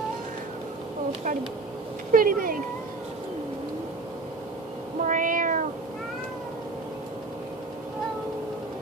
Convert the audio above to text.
Oh, pretty, pretty big. Meow.